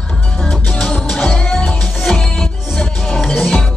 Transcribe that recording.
Do anything you say, 'cause you.